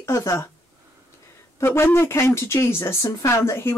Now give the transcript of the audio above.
Other. But when they came to Jesus and found that he